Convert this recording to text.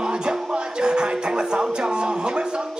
2 tháng là 600.